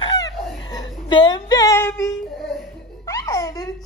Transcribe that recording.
Baby.